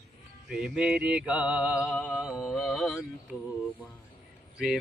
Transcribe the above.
প্রেমের গান তোমার।